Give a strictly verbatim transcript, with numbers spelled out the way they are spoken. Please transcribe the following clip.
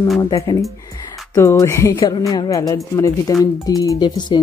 আমার দেখা নেই। তো এই কারণে আরও অ্যালার্জি, মানে vitamin D deficiency.